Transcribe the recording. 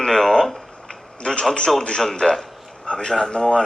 네요. 늘 전투적으로 드셨는데. 밥이 잘 안 넘어가네.